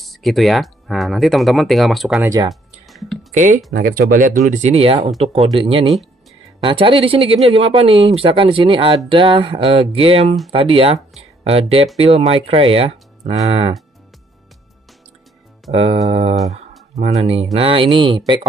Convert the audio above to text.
gitu ya. Nah, nanti teman-teman tinggal masukkan aja. Oke, nah kita coba lihat dulu di sini ya untuk kodenya nih. Nah, cari di sini gamenya game apa nih? Misalkan di sini ada game tadi ya, Devil May Cry ya. Nah, mana nih? Nah, ini Pack.